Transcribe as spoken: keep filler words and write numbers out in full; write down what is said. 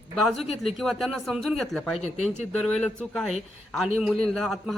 बाजू घेतली किंवा त्यांना समजून घेतलं पाहिजे. त्यांची दरवेळेला चूक आहे आणि मुलींना आत्महत्या.